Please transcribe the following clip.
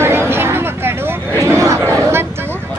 ಹೆಣ್ಣು ಮಕ್ಕಳು ಮತ್ತು.